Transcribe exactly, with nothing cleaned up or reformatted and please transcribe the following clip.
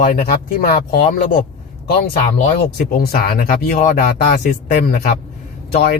นะครับที่มาพร้อมระบบกล้อง สามร้อยหกสิบ องศานะครับ ยี่ห้อ Data System นะครับ จอย